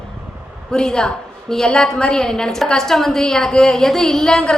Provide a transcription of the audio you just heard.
புரியுதா? நீ எல்லாத்து மாதிரி என்னை நினச்ச கஷ்டம் வந்து எனக்கு எது இல்லைங்கிற.